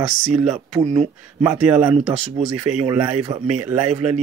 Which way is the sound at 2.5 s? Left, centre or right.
Right.